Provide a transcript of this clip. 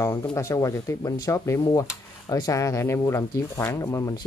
Chúng ta sẽ qua trực tiếp bên shop để mua. Ở xa thì anh em mua làm chuyển khoản rồi mà mình.